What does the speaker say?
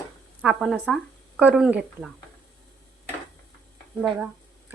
आपण असा करून घेतला. बघा.